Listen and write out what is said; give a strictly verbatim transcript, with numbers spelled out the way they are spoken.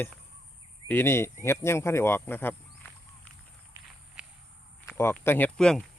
ปีนี้เห็ดยังพันได้ออกนะครับ ออกแต่เห็ดเฟือง